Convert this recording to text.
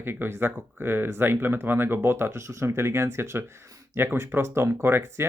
Jakiegoś zaimplementowanego bota, czy sztuczną inteligencję, czy jakąś prostą korekcję.